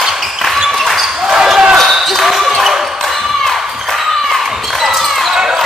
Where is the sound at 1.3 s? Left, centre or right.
Centre.